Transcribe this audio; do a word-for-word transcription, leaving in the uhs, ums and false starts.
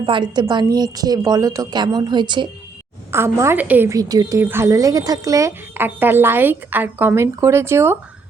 বাড়িতে বানিয়ে খেয়ে বলো তো কেমন হয়েছে। আমার এই ভিডিওটি ভালো লেগে থাকলে একটা লাইক আর কমেন্ট করে যেও।